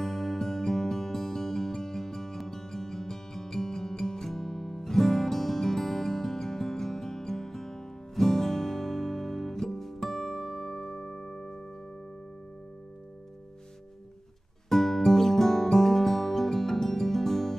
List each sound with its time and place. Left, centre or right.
0.0 s music: centre
14.7 s music: centre